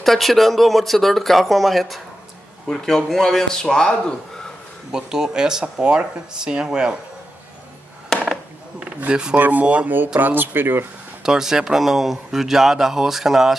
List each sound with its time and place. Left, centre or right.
0.0 s speech: centre
4.9 s a man's voice: centre
9.1 s a man's voice: centre
9.4 s speech: right
9.9 s speech: right
11.2 s a man's voice: centre